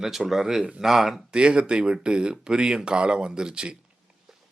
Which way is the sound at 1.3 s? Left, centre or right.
Right.